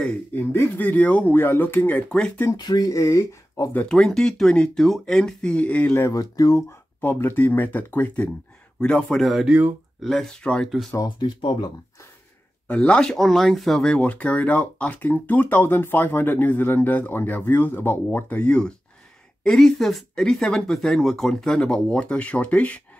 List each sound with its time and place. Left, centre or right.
0.3 s speech: left
2.0 s speech: centre
2.5 s speech: left
3.9 s speech: centre
5.9 s speech: left
6.3 s speech: left
6.7 s speech: left
8.8 s speech: centre
9.2 s speech: centre
12.6 s speech: centre
18.4 s speech: centre